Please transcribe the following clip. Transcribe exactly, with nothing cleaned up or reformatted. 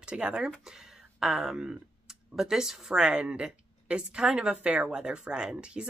together. Um, but this friend is kind of a fair weather friend. He's